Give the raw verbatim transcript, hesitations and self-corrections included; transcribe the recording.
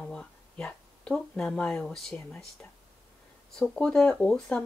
はやっと名前を教えました。そこで王様。